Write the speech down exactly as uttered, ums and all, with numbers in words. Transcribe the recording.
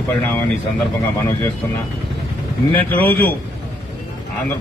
పరిణామాన్ని ఈ సందర్భంగా మనవి చేస్తున్నా. నిన్నటి రోజు ఆంధ్ర.